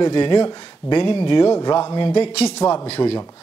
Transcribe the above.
Deniyor. Benim diyor rahmimde kist varmış hocam.